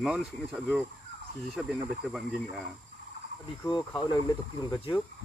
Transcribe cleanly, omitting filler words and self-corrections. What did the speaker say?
Maon song·e cha·jok, kg 1 be·na baita bang·gen ia. Biko ka·o nangna doke dongbajok.